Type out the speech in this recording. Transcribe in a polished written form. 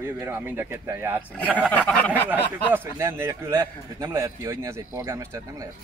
Jövőre már mind a ketten játszunk. Meglátjuk azt, hogy nem nélküle, hogy nem lehet kihagyni, ez egy polgármestert nem lehet.